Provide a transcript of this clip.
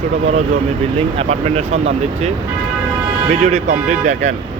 ছোট বড় জমি, বিল্ডিং, অ্যাপার্টমেন্টের সন্ধান দিচ্ছি। ভিডিওটি কমপ্লিট দেখেন।